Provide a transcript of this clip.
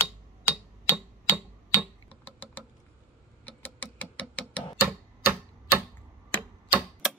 (no speech)